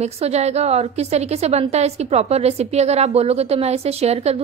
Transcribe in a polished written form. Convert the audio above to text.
Mix हो जाएगा। और किस तरीके से बनता है इसकी प्रॉपर रेसिपी अगर आप बोलोगे तो मैं इसे शेयर कर दूँ।